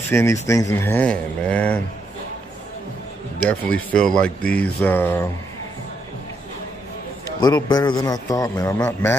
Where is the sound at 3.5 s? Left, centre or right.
Centre.